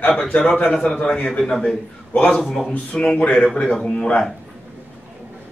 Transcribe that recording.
Apa chada kutanga sana taura nyaya yekuenda mberi. Wakazobvuma kumusunungura here kurega kumuuraya?